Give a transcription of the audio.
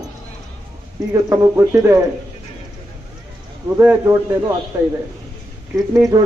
ಈಗ ತಮಗೆ ಗೊತ್ತಿದೆ, ಹೃದಯ ಜೋಡಣೆನೂ ಆಗ್ತಾ ಇದೆ, ಕಿಡ್ನಿ ಜೋಡಣೆ.